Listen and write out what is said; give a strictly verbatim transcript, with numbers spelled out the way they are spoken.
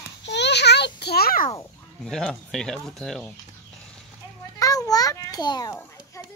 He had tail. Yeah, he has a tail. A walk tail.